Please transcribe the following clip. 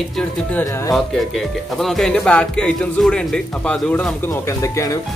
എടുത്തിട്ട് വരാം. Okay okay okay. അപ്പൊ നമുക്ക് അതിന്റെ ബാക്കി ഐറ്റംസ് കൂടെ ഉണ്ട്. അപ്പൊ അതുകൂടെ നമുക്ക് നോക്കാം എന്തൊക്കെയാണ്.